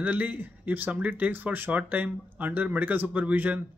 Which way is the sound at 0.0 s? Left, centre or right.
Right.